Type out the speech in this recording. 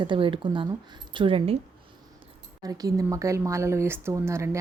అయితే వేడుకున్నాను. చూడండి, వారికి నిమ్మకాయలు మాలలు వేస్తూ ఉన్నారండి.